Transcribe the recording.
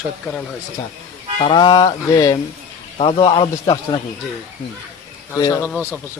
শহীদ করানো হয়েছে। আচ্ছা, তারা তো আরব দেশে আসছে নাকি? জি। তারা সাধারণ সফর।